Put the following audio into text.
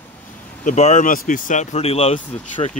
The bar must be set pretty low. This is a tricky